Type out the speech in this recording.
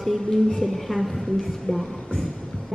Siblings and have free snacks.